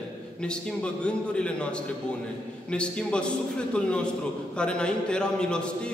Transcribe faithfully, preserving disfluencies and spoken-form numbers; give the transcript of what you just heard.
Ne schimbă gândurile noastre bune, ne schimbă sufletul nostru, care înainte era milostiv.